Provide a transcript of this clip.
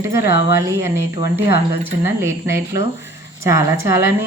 రావాలి అనేటువంటి ఆలోచన లేట్ నైట్లో చాలా చాలానే.